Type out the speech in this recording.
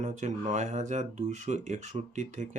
হচ্ছে 9261 থেকে।